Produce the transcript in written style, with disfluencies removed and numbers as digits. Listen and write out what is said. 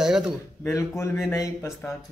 आएगा तू? बिल्कुल भी नहीं पछता।